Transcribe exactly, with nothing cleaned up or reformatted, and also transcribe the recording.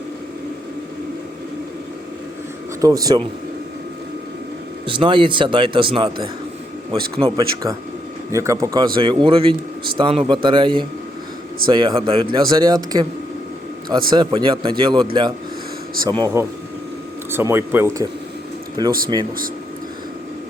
Хто в цьому знається, дайте знати. Ось кнопочка, яка показує уровень стану батареї. Це, я гадаю, для зарядки. А це, понятне діло, для самого, самої пилки. Плюс-мінус.